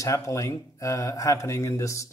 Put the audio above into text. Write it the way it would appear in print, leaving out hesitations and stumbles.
Happening in this.